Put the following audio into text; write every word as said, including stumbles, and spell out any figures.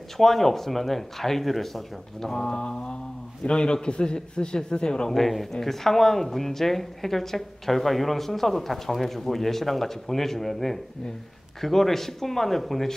초안이 없으면은 가이드를 써줘요, 문항마다. 아, 이런 이렇게 쓰시, 쓰시, 쓰세요라고. 네, 그 상황, 문제, 해결책, 결과 이런 순서도 다 정해주고 음. 예시랑 같이 보내주면은 네. 그거를 십 분 만에 보내주.